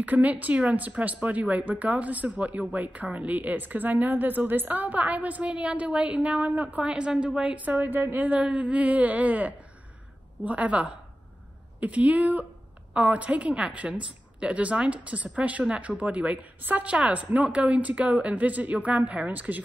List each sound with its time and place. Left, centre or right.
0.0 s a woman's voice: right
6.8 s a woman's voice: centre
7.5 s a woman's voice: right